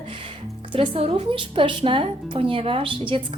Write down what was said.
które są również pyszne, ponieważ dziecko